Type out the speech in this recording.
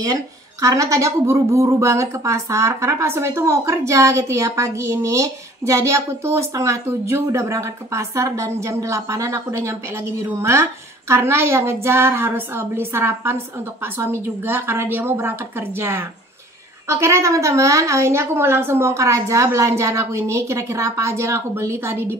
Karena tadi aku buru-buru banget ke pasar, karena Pak Suami itu mau kerja gitu ya pagi ini. Jadi aku tuh 6.30 udah berangkat ke pasar dan jam 8-an aku udah nyampe lagi di rumah. Karena ya ngejar harus beli sarapan untuk Pak Suami juga karena dia mau berangkat kerja. Oke deh teman-teman, ini aku mau langsung bongkar aja belanjaan aku ini. Kira-kira apa aja yang aku beli tadi di